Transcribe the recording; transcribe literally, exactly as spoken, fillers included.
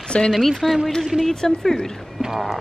So in the meantime, we're just gonna eat some food.